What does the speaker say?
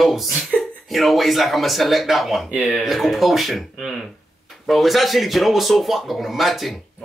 Knows. You know what? He's like, I'm gonna select that one. Yeah. Little potion. Bro, it's actually, do you know what's so fucked? On a mad thing.